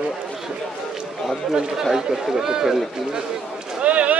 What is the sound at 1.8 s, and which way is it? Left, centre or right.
Speech, centre.